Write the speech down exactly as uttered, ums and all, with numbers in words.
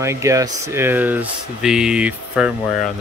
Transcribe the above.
My guess is the firmware on